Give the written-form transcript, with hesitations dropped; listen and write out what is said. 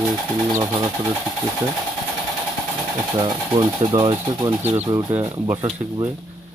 নড়াচড়া করে শিখতেছে। একটা কঞ্চে দেওয়া হয়েছে, কঞ্চের উপরে উঠে বসা শিখবে।